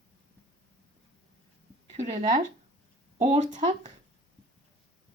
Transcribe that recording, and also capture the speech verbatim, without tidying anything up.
Küreler ortak.